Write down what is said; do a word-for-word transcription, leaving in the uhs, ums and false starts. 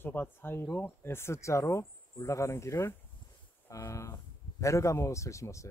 밭 사이로 S자로 올라가는 길을 아, 베르가못을 심었어요.